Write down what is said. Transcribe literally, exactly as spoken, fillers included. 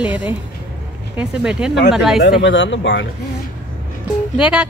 ले रहे कैसे बैठे नंबर वाइज से। देखा।